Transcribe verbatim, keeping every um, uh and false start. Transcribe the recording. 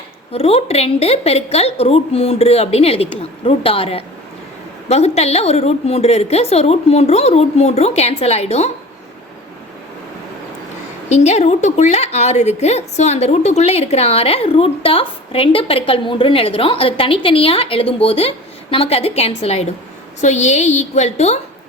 Root ரெண்டு பெருக்கல் root மூன்று அப்படின்னு எழுதிக்கலாம். ரூட் ஆறு வகுத்தல்ல ஒரு ரூட் மூன்று இருக்குது. ஸோ ரூட் மூன்றும் ரூட் மூன்றும் கேன்சல் ஆகிடும். இங்கே ரூட்டுக்குள்ளே ஆறு இருக்குது. ஸோ அந்த ரூட்டுக்குள்ளே இருக்கிற ஆறை ரூட் ஆஃப் ரெண்டு பெருக்கல் மூன்றுன்னு எழுதுகிறோம். அதை தனித்தனியாக எழுதும்போது நமக்கு அது கேன்சல் ஆகிடும். So A equal to.